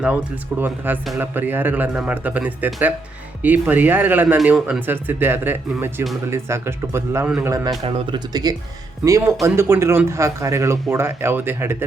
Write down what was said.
ನಾವು ತಿಳಿಸ್ಕೊಡುವಂತಹ ಸರಳ ಪರಿಹಾರಗಳನ್ನು ಮಾಡ್ತಾ ಬನ್ನಿ ಸ್ನೇಹಿತರೆ. ಈ ಪರಿಹಾರಗಳನ್ನು ನೀವು ಅನುಸರಿಸಿದ್ದೇ ಆದರೆ ನಿಮ್ಮ ಜೀವನದಲ್ಲಿ ಸಾಕಷ್ಟು ಬದಲಾವಣೆಗಳನ್ನು ಕಾಣೋದ್ರ ಜೊತೆಗೆ ನೀವು ಅಂದುಕೊಂಡಿರುವಂತಹ ಕಾರ್ಯಗಳು ಕೂಡ ಯಾವುದೇ ಅಡೆತಡೆ.